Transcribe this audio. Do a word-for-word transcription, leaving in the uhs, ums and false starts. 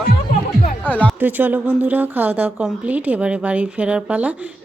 তো চলো বন্ধুরা, খাওয়া দাওয়া কমপ্লিট, এবারে বাড়ি ফেরার পালা।